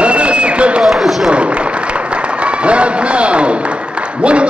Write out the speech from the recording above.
And as we kick off the show, and now, one of